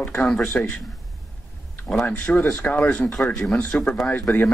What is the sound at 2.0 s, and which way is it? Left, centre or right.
Speech, left.